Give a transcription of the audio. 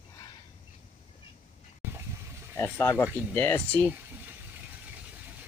Essa água aqui desce.